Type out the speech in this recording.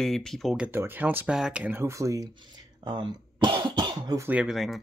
People get their accounts back, and hopefully everything.